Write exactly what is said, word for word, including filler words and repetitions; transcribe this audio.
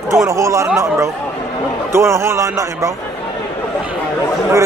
Doing a whole lot of nothing, bro. Doing a whole lot of nothing, bro. Look at